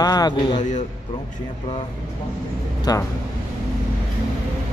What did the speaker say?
Entregaria prontinha pra... Tá.